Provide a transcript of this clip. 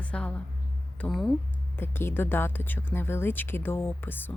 Тому такий додаточок невеличкий до опису.